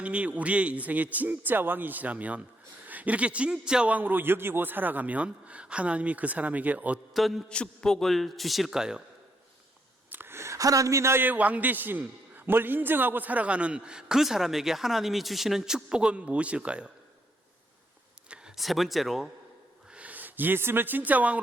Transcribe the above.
하나님이 우리의 인생의 진짜 왕이시라면, 이렇게 진짜 왕으로 여기고 살아가면 하나님이 그 사람에게 어떤 축복을 주실까요? 하나님이 나의 왕 되심을 인정하고 살아가는 그 사람에게 하나님이 주시는 축복은 무엇일까요? 세 번째로, 예수님을 진짜 왕으로